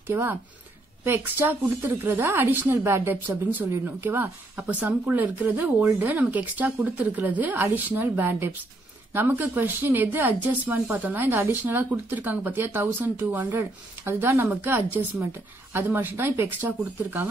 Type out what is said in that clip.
ஓகேவா? இப்போ extra கொடுத்துருக்கிறத additional bad debts அப்படின்னு சொல்லிடணும். ஓகேவா? அப்போ சம்குள்ள இருக்கிறது ஓல்டு, நமக்கு எக்ஸ்ட்ரா கொடுத்துருக்கிறது additional bad debts. நமக்கு கொஸ்டின் எது அட்ஜஸ்ட்மெண்ட் பார்த்தோம்னா இந்த அடிஷனலா கொடுத்துருக்காங்க பாத்தியா 1200, அதுதான் நமக்கு அட்ஜஸ்ட்மெண்ட். அது மட்டும் தான் இப்போ எக்ஸ்ட்ரா கொடுத்துருக்காங்க.